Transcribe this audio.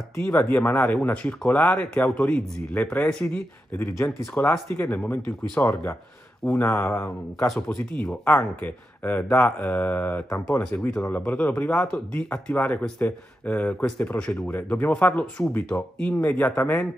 Attiva di emanare una circolare che autorizzi le presidi, le dirigenti scolastiche, nel momento in cui sorga un caso positivo anche da tampone eseguito da un laboratorio privato, di attivare queste procedure. Dobbiamo farlo subito, immediatamente.